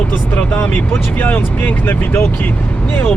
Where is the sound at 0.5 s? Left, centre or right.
Left.